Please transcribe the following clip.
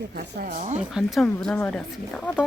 갔어요. 네, 관천 문화마을에 왔습니다. 아, 너무